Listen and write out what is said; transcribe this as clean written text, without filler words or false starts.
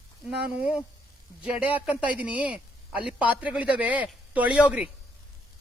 ನಾನು ಜಡೆ ಹಾಕಂತ ಇದ್ದೀನಿ, ಅಲ್ಲಿ ಪಾತ್ರೆಗಳಿದಾವೆ, ತೊಳಿಯೋಗ್ರಿ.